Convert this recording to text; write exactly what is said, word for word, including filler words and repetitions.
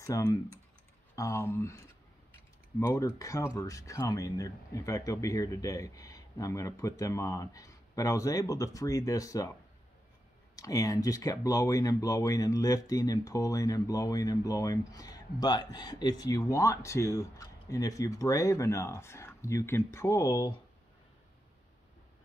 Some um, motor covers coming. They're, in fact, they'll be here today, and I'm gonna put them on. But I was able to free this up and just kept blowing and blowing and lifting and pulling and blowing and blowing. But if you want to, and if you're brave enough, you can pull.